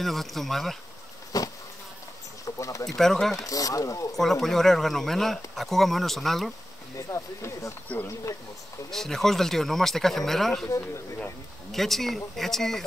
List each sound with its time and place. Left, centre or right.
0.0 s speech: centre
1.3 s insect: left
2.4 s a sound: left
2.9 s speech: centre
3.3 s speech: left
4.1 s speech: centre
7.0 s speech: left
8.9 s speech: centre
11.7 s speech: centre